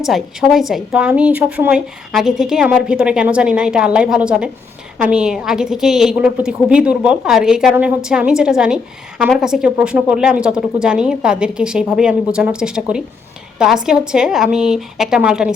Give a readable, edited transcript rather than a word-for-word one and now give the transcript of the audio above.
চাই, সবাই চাই। তো আমি সব সময় আগে থেকেই আমার ভিতরে কেন জানি না, এটা আল্লাহ ভালো জানে, আমি আগে থেকেই এইগুলোর প্রতি খুবই দুর্বল। আর এই কারণে হচ্ছে আমি যেটা জানি, আমার কাছে কেউ প্রশ্ন করলে আমি যতটুকু জানি তাদেরকে সেইভাবেই আমি বোঝানোর চেষ্টা করি। তো আজকে হচ্ছে আমি একটা মালটা।